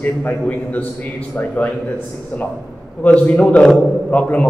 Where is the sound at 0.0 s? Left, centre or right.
Centre.